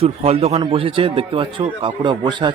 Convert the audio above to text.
প্রচুর ফল দোকান বসেছে, দেখতে পাচ্ছ কাকুরা বসে আছে।